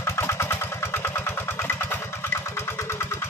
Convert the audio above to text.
(no speech)